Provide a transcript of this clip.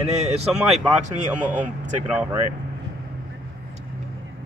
And then if somebody box me, I'm gonna take it off, right?